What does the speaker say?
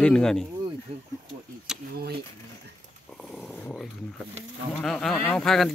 ได้เนื้อนี่ โอ้ย เพิ่มข้าวคั่วอีกสักหน่อย โอ้ยครับ เอา พากัน